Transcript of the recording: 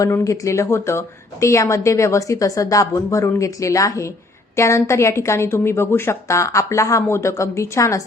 बनवून घेतलेलं होतं ते यामध्ये व्यवस्थित असं दाबून भरून घेतलेलं आहे. त्यानंतर या ठिकाणी तुम्ही बघू शकता, आपला हा मोदक अगदी छान असा.